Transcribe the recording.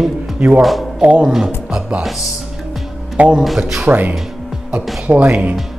You are on a bus, on a train, a plane.